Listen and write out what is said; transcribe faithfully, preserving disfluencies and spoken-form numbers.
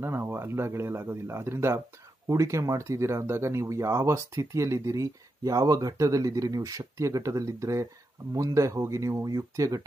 ನಾವು ಅಲ್ಲಗಳೆಯಲಾಗೋದಿಲ್ಲ. ಆದ್ದರಿಂದ ಹೂಡಿಕೆ ಮಾಡ್ತಿದ್ದೀರಾ ಅಂದಾಗ ನೀವು ಯಾವ ಸ್ಥಿತಿಯಲ್ಲಿದ್ದೀರಿ, ಯಾವ ಘಟ್ಟದಲ್ಲಿದ್ದೀರಿ, ನೀವು ಶಕ್ತಿಯ ಘಟ್ಟದಲ್ಲಿದ್ದರೆ ಮುಂದೆ ಹೋಗಿ ನೀವು ಯುಕ್ತಿಯ ಘಟ್ಟ.